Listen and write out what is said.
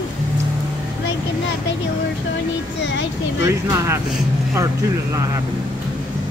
Making that video where someone eats the ice cream. Three's not happening. Or tuna's not happening.